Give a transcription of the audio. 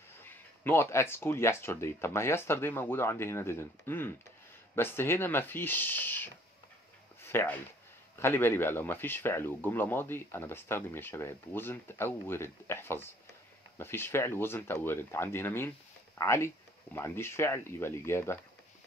نقط at school yesterday. طب ما هي yesterday موجودة وعندي هنا didn't. بس هنا مفيش فعل. خلي بالي بقى، لو مفيش فعل والجملة ماضي أنا بستخدم يا شباب wasn't أو weren't. احفظ، مفيش فعل wasn't أو weren't. عندي هنا مين؟ علي، وما عنديش فعل، يبقى الإجابة.